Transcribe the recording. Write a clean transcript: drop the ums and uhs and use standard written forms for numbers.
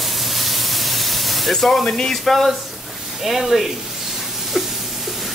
It's all on the knees, fellas and ladies.